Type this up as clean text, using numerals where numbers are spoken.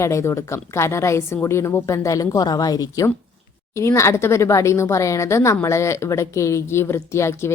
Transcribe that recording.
Add ചെയ്ത് കൊടുക്കാം. കാരണം റൈസും കൂടി ഇടുമ്പോൾ ഉപ്പ് എന്തായാലും കുറവായിരിക്കും. ഇനി അടുത്ത പരിപാടി എന്ന് പറയണത് നമ്മൾ ഇവിടെ കഴുകി വൃത്തിയാക്കി.